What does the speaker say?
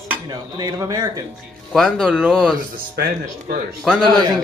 The Native Americans. Cuando los It was the Spanish first. Cuando los